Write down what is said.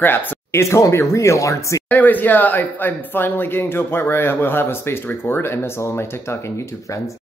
Crap, so it's going to be real artsy. Anyways, yeah, I'm finally getting to a point where I will have a space to record. I miss all of my TikTok and YouTube friends.